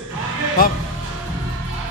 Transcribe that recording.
Πάμε.